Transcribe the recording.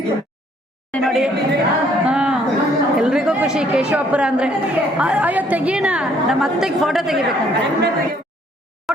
ನೋಡಿ. ಹಾಂ, ಎಲ್ರಿಗೂ ಖುಷಿ ಕೇಶವಾಪುರ ಅಂದರೆ. ಅಯ್ಯೋ, ತೆಗೀಣ, ನಮ್ಮ ಅತ್ತೆಗೆ ಫೋಟೋ ತೆಗಿಬೇಕಂತ.